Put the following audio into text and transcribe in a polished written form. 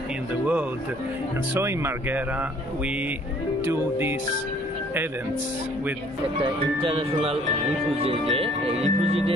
In the world. And so in Marghera we do these events with একটা international refugee day. এই refugee day.